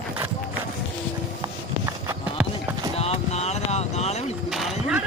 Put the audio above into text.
നാളെ വിളിക്കും, നാളെ.